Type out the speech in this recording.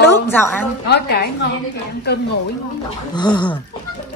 Nước sao ăn? Thôi kệ ngon thì ăn cơm nguội ngon.